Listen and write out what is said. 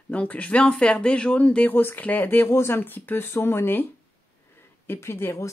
Donc, je vais en faire des jaunes, des roses clairs, des roses un petit peu saumonnées, et puis des roses